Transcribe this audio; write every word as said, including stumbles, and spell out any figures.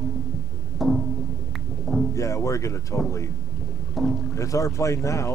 Yeah, we're gonna totally... It's our plane now.